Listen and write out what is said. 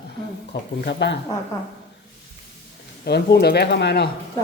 ขอบคุณครับป้า ค่ะค่ะ แต่วันพรุ่งเดี๋ยวแวะเข้ามาเนาะ